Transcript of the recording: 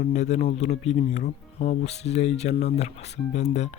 Neden olduğunu bilmiyorum. Ama bu sizi heyecanlandırmasın. Ben de.